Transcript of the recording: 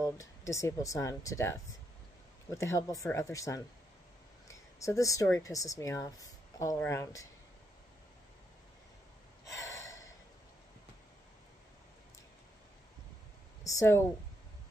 Disabled son to death with the help of her other son. So this story pisses me off all around. So